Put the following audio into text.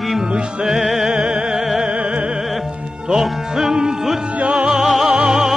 Իմ լույս է, թող ցնծության։